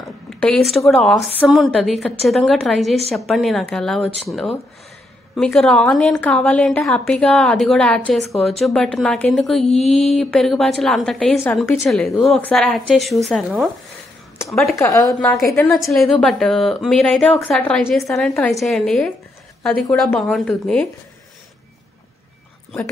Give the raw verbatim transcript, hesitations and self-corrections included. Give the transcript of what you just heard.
Taste కూడా awesome ఉంటుంది. ఖచ్చితంగా ట్రై చేసి చెప్పండి నాకు ఎలా వచ్చిందో. మీకు రా ఆనియన్ కావాలి అంటే హ్యాపీగా అది కూడా యాడ్ చేసుకోవచ్చు. బట్ నాకెందుకు ఈ పెరుగు పచ్చడి అంత టేస్ట్ అనిపించలేదు. ఒకసారి యాడ్ చేసి చూశాను, బట్ నాకైతే నచ్చలేదు. బట్ మీరైతే ఒకసారి ట్రై చేస్తారని ట్రై చేయండి, అది కూడా బాగుంటుంది. బట్.